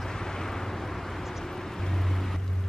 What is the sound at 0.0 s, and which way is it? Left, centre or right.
Vehicle, centre.